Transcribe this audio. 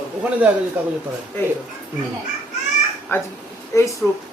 ওখানে দেখা গেছে কাগজের তলায়। এই আজ এই স্রূপ।